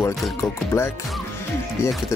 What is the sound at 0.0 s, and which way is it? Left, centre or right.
Speech, left.